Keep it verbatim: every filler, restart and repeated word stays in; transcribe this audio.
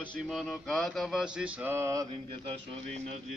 Ημών ο κάταβας εις άδειν και τας οδύνας.